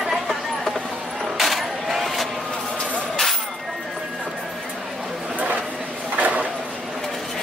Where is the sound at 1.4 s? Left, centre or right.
Centre.